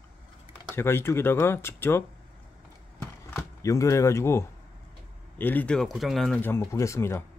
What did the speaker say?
제가 이쪽에다가 직접 연결해 가지고 LED가 고장나는지 한번 보겠습니다.